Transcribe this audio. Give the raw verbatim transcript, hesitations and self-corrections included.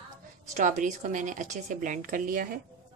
Strawberries को मैंने अच्छे से ब्लेंड कर लिया है।